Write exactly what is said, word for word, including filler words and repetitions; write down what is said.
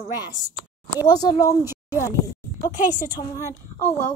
rest. It was a long journey. Okay, said Tom Hand. Oh well,